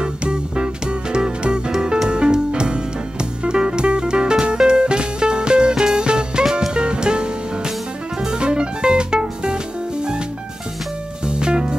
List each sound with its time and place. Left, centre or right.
0.0 s music: right
11.2 s music: right